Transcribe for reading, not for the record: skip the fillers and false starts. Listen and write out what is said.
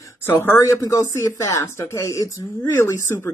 So hurry up and go see it fast, okay? It's really super